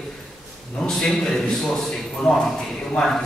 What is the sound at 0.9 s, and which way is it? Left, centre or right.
Speech, centre.